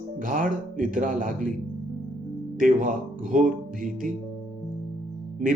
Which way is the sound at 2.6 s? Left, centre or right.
Right.